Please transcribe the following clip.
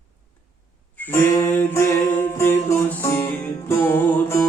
Re, re, re, do, si, do, do.